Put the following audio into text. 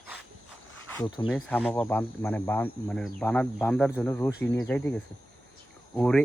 প্রথমে সামাপা বান্দার জন্য রশি নিয়ে যাইতে গেছে। ওরে।